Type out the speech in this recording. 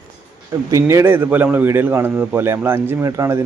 പിന്നീട് ഇതുപോലെ നമ്മൾ വീഡിയോയിൽ കാണുന്നത് പോലെ നമ്മൾ 5 മീറ്ററാണ്.